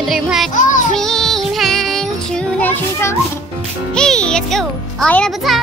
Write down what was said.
Dream high. Dream high, dream high. Hey, let's go. Oh, yan na, bunso.